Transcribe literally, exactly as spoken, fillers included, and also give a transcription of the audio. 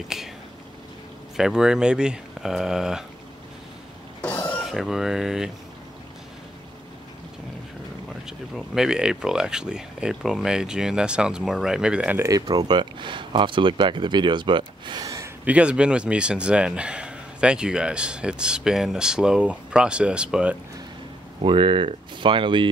February maybe. Uh, February, January, February, March, April, maybe April actually. April, May, June. That sounds more right. Maybe the end of April, but I'll have to look back at the videos. But if you guys have been with me since then, thank you guys. It's been a slow process, but we're finally